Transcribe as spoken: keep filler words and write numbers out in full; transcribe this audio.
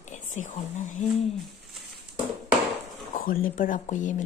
ऐसे खोलना है। खोलने पर आपको ये मिल।